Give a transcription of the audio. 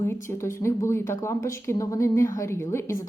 Тобто у них були і так лампочки, але вони не горіли. Із-за.